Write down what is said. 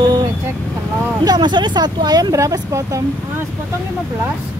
Krecek telur. Enggak, maksudnya satu ayam berapa sepotong? Ah, sepotong 15.